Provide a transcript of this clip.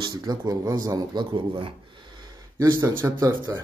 Eshiklar qo'yilgan, zamoklar qo'yilgan. Girishdan chap tarafda.